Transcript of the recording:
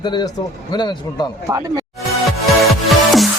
తెలియజేస్తూ విన్నవించుకుంటున్నాను.